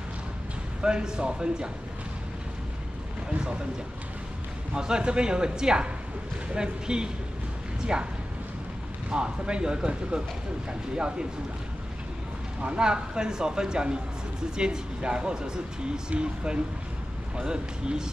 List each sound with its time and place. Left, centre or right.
0.8 s speech: right
3.3 s speech: right
4.7 s speech: centre
9.1 s speech: right
12.7 s speech: right